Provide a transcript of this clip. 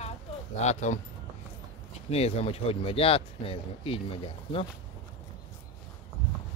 Látom. Nézem, hogy hogy megy át. Nézem, így megy át. Na.